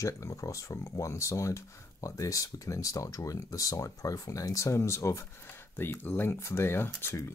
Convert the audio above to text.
Project them across from one side like this. We can then start drawing the side profile. Now in terms of the length there to